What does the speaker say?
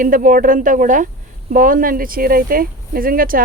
కింద బోర్డర్ అంతా కూడా బాగుందండి చీర అయితే నిజంగా.